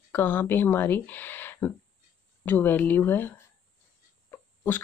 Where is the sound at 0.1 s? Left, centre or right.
Left.